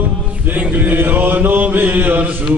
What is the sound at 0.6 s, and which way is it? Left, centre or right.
Music, right.